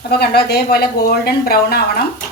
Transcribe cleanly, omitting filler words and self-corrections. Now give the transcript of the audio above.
അപ്പോൾ കണ്ടോ, ഇതേപോലെ ഗോൾഡൻ ബ്രൗൺ ആവണം.